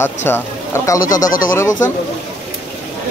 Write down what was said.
আচ্ছা, আর কালো চাঁদা কত করে বলছেন?